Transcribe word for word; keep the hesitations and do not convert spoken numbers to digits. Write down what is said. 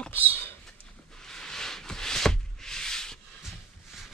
Oops.